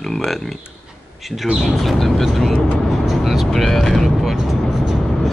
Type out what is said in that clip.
Un băiat mic și drăguț. Suntem pe drum înspre aeroport.